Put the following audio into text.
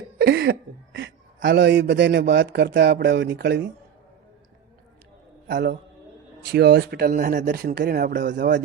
હાલો, એ બધાને વાત કરતા આપણે હવે નીકળવી. હાલો, શિવા હોસ્પિટલના દર્શન કરીને આપણે હવે જવા.